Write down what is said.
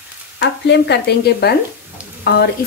अब फ्लेम कर देंगे बंद और।